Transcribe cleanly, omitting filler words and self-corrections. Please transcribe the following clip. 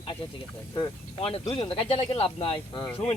আচ্ছা ঠিক আছে। হ্যাঁ। অনেক দুজন কাজে লাগে লাভ নাই। হ্যাঁ। সুমন।